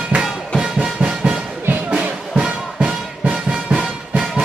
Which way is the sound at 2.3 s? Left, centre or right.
Centre.